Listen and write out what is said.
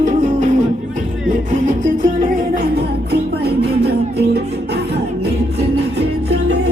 নেচে নেচে চলে রাধা খোপায় গেঁদা ফুল, আহা নেচে নেচে চলে।